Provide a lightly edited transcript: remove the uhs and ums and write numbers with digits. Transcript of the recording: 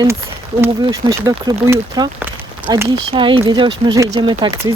Więc umówiłyśmy się do klubu jutro, a dzisiaj wiedziałyśmy, że idziemy tak coś.